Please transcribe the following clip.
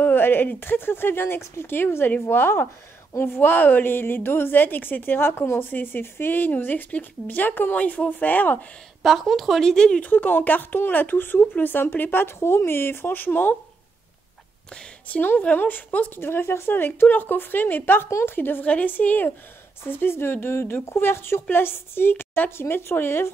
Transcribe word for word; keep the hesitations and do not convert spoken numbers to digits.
Elle, elle est très très très bien expliquée, vous allez voir. On voit euh, les, les dosettes, et cetera, comment c'est fait. Il nous explique bien comment il faut faire. Par contre, l'idée du truc en carton, là, tout souple, ça me plaît pas trop, mais franchement... Sinon, vraiment, je pense qu'ils devraient faire ça avec tous leurs coffrets, mais par contre, ils devraient laisser euh, cette espèce de, de, de couverture plastique, là, qu'ils mettent sur les lèvres.